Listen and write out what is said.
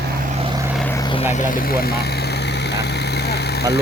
คนงานกำลังดึงอวนมานะ